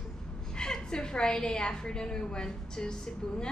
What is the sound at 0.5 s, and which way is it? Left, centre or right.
A woman's voice, centre.